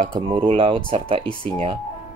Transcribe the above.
Gemuruh laut serta isinya.